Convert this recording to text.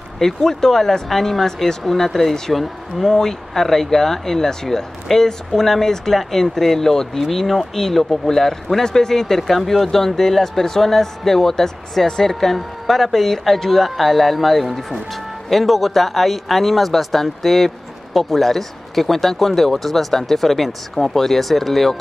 El culto a las ánimas es una tradición muy arraigada en la ciudad. Es una mezcla entre lo divino y lo popular, una especie de intercambio donde las personas devotas se acercan para pedir ayuda al alma de un difunto. En Bogotá hay ánimas bastante populares que cuentan con devotos bastante fervientes, como podría ser Leo.